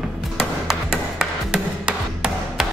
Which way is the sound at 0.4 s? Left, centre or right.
Centre.